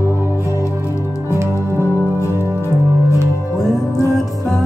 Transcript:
When that